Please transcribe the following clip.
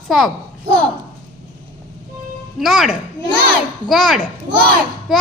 Fob. Fob. Nod. Nod. God. God.